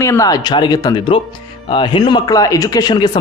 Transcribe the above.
ಜಾರಿಗೆ ತಂದಿದ್ರು. ಹೆಣ್ಣು ಮಕ್ಕಳ ಎಜುಕೇಶನ್ಗೆ.